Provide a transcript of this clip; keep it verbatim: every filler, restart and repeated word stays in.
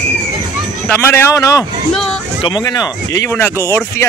¿Estás mareado o no? No. ¿Cómo que no? Yo llevo una cogorcia.